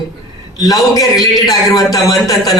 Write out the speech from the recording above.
ಲವ್ಗೆ related ಆಗಿರುವಂತ month ಅಂತ.